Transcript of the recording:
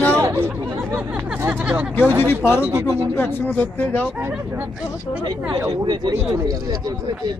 কেউ যদি পারো দুটো মুন্ডু একসঙ্গে ধরতে যাও। চলে যাবে।